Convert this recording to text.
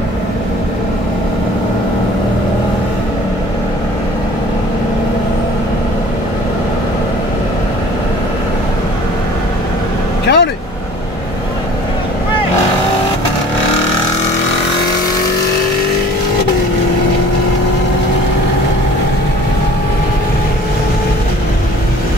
Count it.